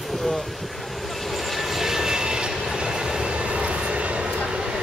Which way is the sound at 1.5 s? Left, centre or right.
Centre.